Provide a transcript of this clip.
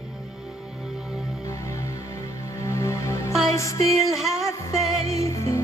I still have faith in